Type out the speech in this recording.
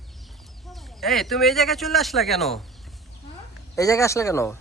এই তুমি এই জায়গায় চলে আসলা কেন? এই জায়গায় আসলে কেন?